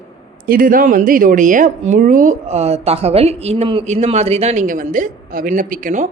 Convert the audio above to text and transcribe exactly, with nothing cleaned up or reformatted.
இதுதான் வந்து இதோடைய முழு தகவல். இந்த இந்த மாதிரி தான் நீங்கள் வந்து விண்ணப்பிக்கணும்.